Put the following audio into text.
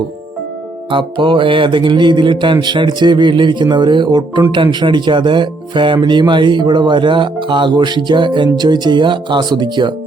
അപ്പോൾ ഏതെങ്കിലും രീതിയിൽ ടെൻഷൻ അടിച്ച് വീട്ടിലിരിക്കുന്നവർ ഒട്ടും ടെൻഷൻ അടിക്കാതെ ഫാമിലിയുമായി ഇവിടെ വരിക, ആഘോഷിക്കുക, എൻജോയ് ചെയ്യുക, ആസ്വദിക്കുക.